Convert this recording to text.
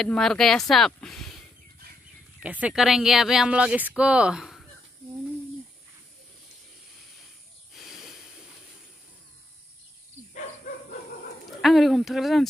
मर गया सब। कैसे करेंगे अभी हम लोग इसको? आं ओरै हमथाग्रा जानोसै।